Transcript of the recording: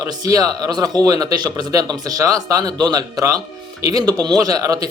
Росія розраховує на те, що президентом США стане Дональд Трамп, і він допоможе.